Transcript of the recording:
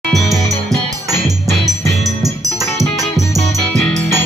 (no speech)